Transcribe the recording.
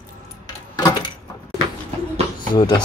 So, das.